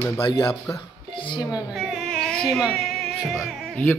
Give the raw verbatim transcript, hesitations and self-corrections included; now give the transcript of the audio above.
मैं भाई आपका? सीमा भाई, सीमा। शिवा। ये।